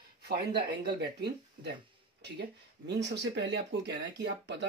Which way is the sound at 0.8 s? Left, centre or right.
Right.